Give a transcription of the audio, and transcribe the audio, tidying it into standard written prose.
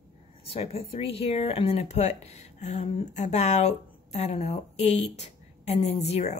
So I put 3 here. I'm going to put about, I don't know, 8 and then 0.